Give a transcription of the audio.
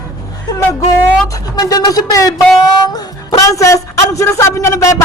Lagot! Nandyan na si Bebang! Frances, anong sinasabi niya ni Bebang?